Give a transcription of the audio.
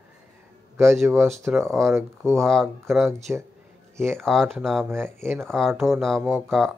गजवस्त्र और गुहाग्रज, ये 8 नाम हैं। इन आठों नामों का।